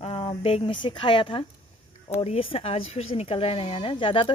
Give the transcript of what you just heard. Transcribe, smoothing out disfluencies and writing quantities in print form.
Bag में से खाया था और ये आज फिर से निकल रहा है नया नया। ज़्यादा तो।